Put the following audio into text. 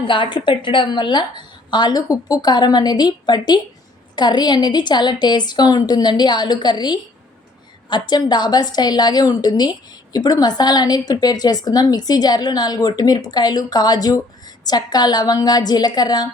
ఘాట్లు పెట్టడం వల్ల ఆలు ఉప్పు కారం అనేది పట్టి కర్రీ అనేది చాలా టేస్ట్గా ఉంటుందండి. ఆలు కర్రీ అచ్చం డాబా స్టైల్ లాగే ఉంటుంది. ఇప్పుడు మసాలా అనేది ప్రిపేర్ చేసుకుందాం. మిక్సీ జార్లో 4 ఒట్టిమిరపకాయలు, కాజు, చెక్క, లవంగ, జీలకర్ర.